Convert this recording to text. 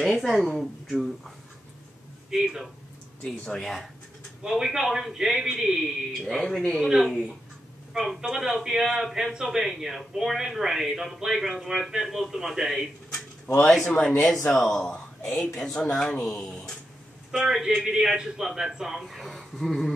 Jason Drew. Diesel. Diesel, yeah. Well, we call him JBD. JBD. From Philadelphia, Pennsylvania. Born and raised on the playgrounds where I spent most of my days. Boys my nizzle. Hey, Pencil Nani. Sorry, JBD, I just love that song.